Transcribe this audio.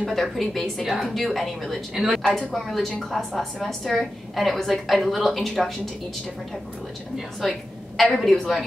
But they're pretty basic. Yeah. You can do any religion. And like, I took one religion class last semester, and it was like a little introduction to each different type of religion. Yeah. So like everybody was learning.